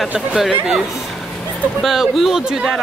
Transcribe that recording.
At the photo booth. But we will do that.